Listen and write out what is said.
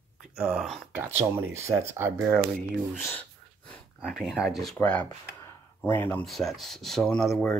Got so many sets I barely use. I mean, I just grab random sets. So in other words,